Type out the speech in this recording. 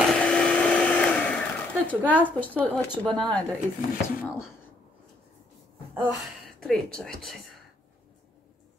Sad ću gas, pošto hoću banane da izmućim malo. Oh, tri čovječe.